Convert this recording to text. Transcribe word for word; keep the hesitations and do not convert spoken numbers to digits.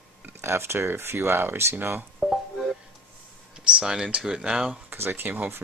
after a few hours, you know. Sign into it now because I came home from